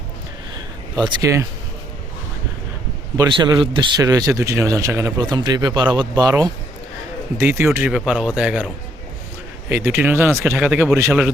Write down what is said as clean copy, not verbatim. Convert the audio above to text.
তো আজকে বরিশালের উদ্দেশ্যে রয়েছে দুটি নৌযান। সেখানে প্রথম ট্রিপে পারাবত 12, দ্বিতীয় ট্রিপে পারাবত 11। এই দুটি নৌযান আজকে ঢাকা থেকে বরিশালের।